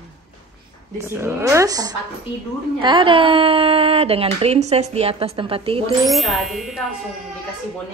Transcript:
Di sini Terus, tempat tidurnya. Tada, dengan princess di atas tempat tidur. Boneka. Jadi kita langsung dikasih boneka.